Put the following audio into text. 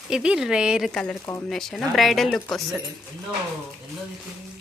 ఇది rare colour combination, bridal look వస్తుంది. Yellow yellow.